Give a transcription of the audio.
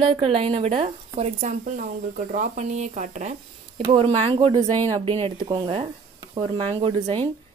இருக்கிற லைனை விட, ஃபார் எக்ஸாம்பிள் நான் உங்களுக்கு ட்ரா பண்ணியே காட்டுறேன். இப்போ ஒரு மேங்கோ டிசைன் அப்படின்னு எடுத்துக்கோங்க. ஒரு மேங்கோ டிசைன்.